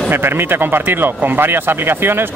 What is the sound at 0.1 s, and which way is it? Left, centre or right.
Speech, right.